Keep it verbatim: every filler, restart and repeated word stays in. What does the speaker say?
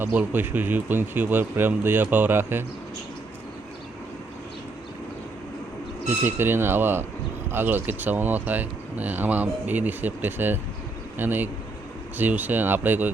અબોલ પશુ, જીવ પંખી ઉપર પ્રેમ, દયાભાવ રાખે, જેથી કરીને આવા આગળ કિસ્સાઓ ન થાય. અને આમાં બેની સેફ્ટી છે, એને એક જીવ છે, આપણે કોઈ.